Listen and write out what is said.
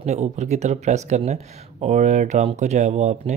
आपने ऊपर की तरफ प्रेस करना है और ड्रम को जो है वो आपने।